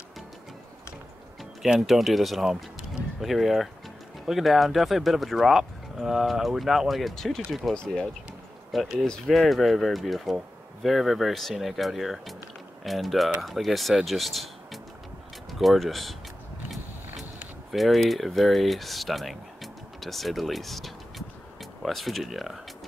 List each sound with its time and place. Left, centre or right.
1.8 s speech: centre
7.7 s speech: centre
8.7 s speech: centre
17.6 s speech: centre